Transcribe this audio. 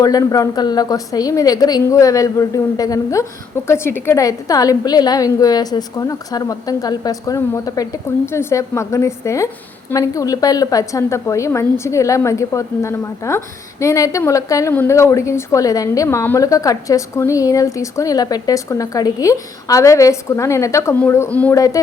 Golden brown కలర్లోకి వస్తాయి. మీ దగ్గర ఇంగు అవైలబిలిటీ ఉంటే కనుక ఒక చిటికెడు అయితే తాలింపులు ఇలా ఇంగు వేసేసుకొని ఒకసారి మొత్తం కలిపేసుకొని మూత పెట్టి కొంచెం సేపు మగ్గనిస్తే మనకి ఉల్లిపాయలు పచ్చంతా పోయి మంచిగా ఇలా మగ్గిపోతుంది అనమాట. నేనైతే ములక్కాయలు ముందుగా ఉడికించుకోలేదండి, మామూలుగా కట్ చేసుకొని ఈనెలు తీసుకొని ఇలా పెట్టేసుకున్న కడిగి అవే వేసుకున్నా. నేనైతే ఒక మూడు అయితే.